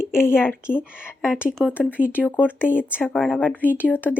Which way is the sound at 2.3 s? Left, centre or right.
Left.